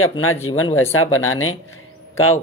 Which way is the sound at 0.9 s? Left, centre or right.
Left.